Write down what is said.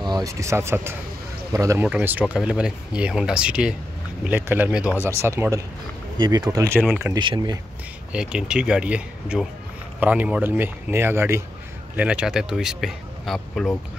इसके साथ साथ ब्रदर मोटर में स्टॉक अवेलेबल है। ये होंडा सिटी है, ब्लैक कलर में 2007 मॉडल, ये भी total genuine condition में एक एंटीक गाड़ी है। जो पुरानी मॉडल में नया गाड़ी लेना चाहते हैं तो इस पर आप लोग।